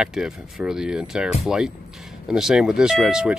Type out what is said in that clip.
Active for the entire flight. And the same with this red switch.